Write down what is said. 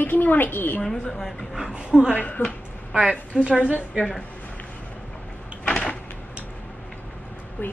Making me want to eat. When was it lime either? What? All right, whose turn is it? Your turn. Wait.